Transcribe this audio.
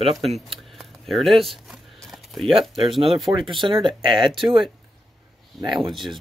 It up and there it is. But yep, there's another 40%er to add to it. And that one's just